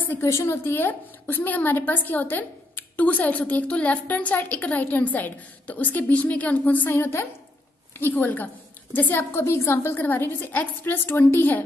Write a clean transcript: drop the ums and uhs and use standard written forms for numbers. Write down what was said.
Equation होती है उसमें हमारे पास क्या होता है, टू साइड्स होती है, एक तो left hand side, एक right hand side. तो उसके बीच में क्या कौन सा साइन होता है, इक्वल का। जैसे आपको अभी एग्जांपल करवा रही हूँ, जैसे x plus 20 है।